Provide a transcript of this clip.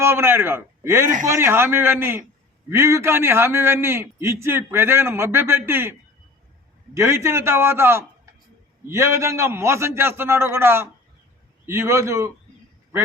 చంద్రబాబు నాయుడు గారు లేనిపోని హామీలన్నీ, వీలు కాని హామీలన్నీ ఇచ్చి ప్రజలను మభ్యపెట్టి గెలిచిన తర్వాత ఏ విధంగా మోసం చేస్తున్నాడో కూడా ఈరోజు.